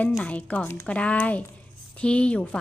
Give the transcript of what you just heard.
นไหนก่อนก็ได้ ที่อยู่ฝั่ง